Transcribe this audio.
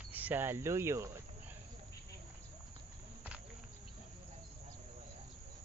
Saluyot.